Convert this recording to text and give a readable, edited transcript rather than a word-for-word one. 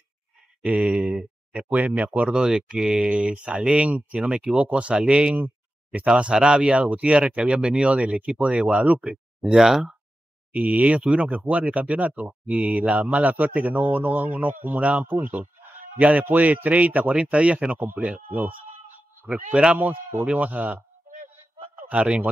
Después me acuerdo de que Salén, si no me equivoco, Salén, estaba Sarabia, Gutiérrez, que habían venido del equipo de Guadalupe. Ya. Y ellos tuvieron que jugar el campeonato. Y la mala suerte que no acumulaban puntos. Ya después de 30, 40 días que nos recuperamos, volvimos a reencontrarnos.